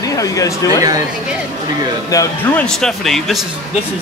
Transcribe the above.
How you guys doing? Hey guys. Pretty good. Pretty good. Now, Drew and Stephanie, this is